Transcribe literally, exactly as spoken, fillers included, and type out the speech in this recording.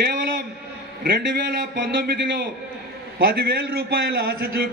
కేవలం రెండు వేల పంతొమ్మిదిలో పదివేల రూపాయల ఆశ చూపి.